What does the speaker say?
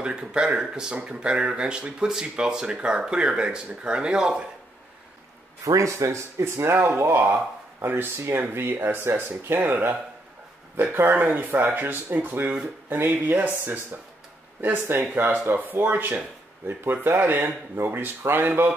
Other competitor, because some competitor eventually put seatbelts in a car, put airbags in a car, and they all did. For instance, it's now law under CMVSS in Canada that car manufacturers include an ABS system. This thing cost a fortune. They put that in, nobody's crying about